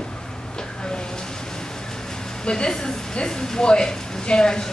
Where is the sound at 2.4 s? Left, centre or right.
Left.